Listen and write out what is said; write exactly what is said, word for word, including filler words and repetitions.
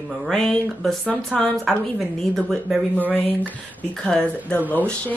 Meringue, but sometimes I don't even need the whipped berry meringue because the lotion.